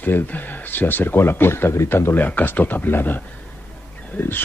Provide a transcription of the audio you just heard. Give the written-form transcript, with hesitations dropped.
Se acercó a la puerta gritándole a Casto Tablada.